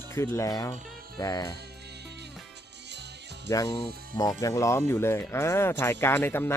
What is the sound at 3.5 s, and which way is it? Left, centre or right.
Speech, left.